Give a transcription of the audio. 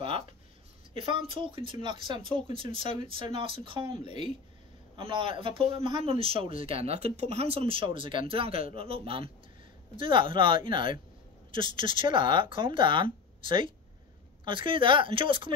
Crap. If I'm talking to him, like I said, I'm talking to him so nice and calmly. I'm like, if I put my hand on his shoulders again, I could put my hands on his shoulders again. Do that and go, look, man, do that, like, you know, just chill out, calm down. See? I do that, and do you know what's coming?